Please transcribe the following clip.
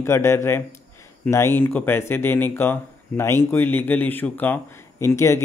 का डर है, ना ही इनको पैसे देने का, ना ही कोई लीगल इशू का। इनके।